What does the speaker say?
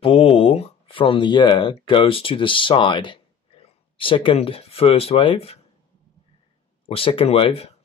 Ball from the here goes to the side. Second first wave, or second wave,